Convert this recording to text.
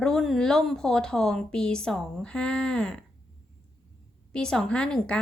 รุ่นล่มโพธิ์ทองปี 2519